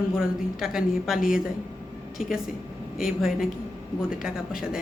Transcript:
বউরা যদি টাকা নিয়ে পালিয়ে যায়, ঠিক আছে, এই ভয়ে নাকি বউদের টাকা পয়সা দেয়।